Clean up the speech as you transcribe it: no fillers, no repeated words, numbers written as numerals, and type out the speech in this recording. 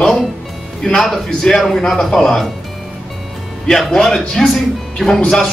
E nada fizeram e nada falaram. E agora dizem que vão usar